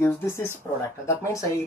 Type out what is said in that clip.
Gives the cis product. That means I